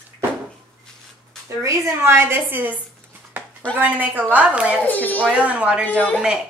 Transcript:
The reason why we're going to make a lava lamp is because oil and water don't mix.